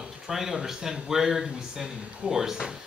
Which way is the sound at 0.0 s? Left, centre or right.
Centre.